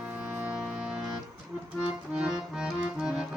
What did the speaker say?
(no speech)